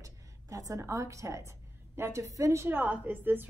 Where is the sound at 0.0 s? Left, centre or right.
Right.